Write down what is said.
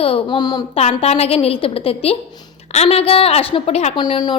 ಒಮ್ಮೊಮ್ಮೆ ತಾನು ತಾನಾಗೆ ನಿಲ್ತು ಬಿಡ್ತೈತಿ. ಆಮ್ಯಾಗ ಅರ್ಶಿನ ಪುಡಿ ಹಾಕೊಂಡು.